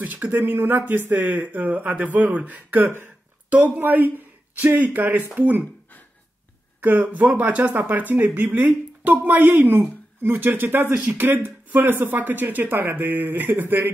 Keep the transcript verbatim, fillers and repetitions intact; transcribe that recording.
Și cât de minunat este uh, adevărul, că tocmai cei care spun că vorba aceasta aparține Bibliei, tocmai ei nu, nu cercetează și cred fără să facă cercetarea de, de.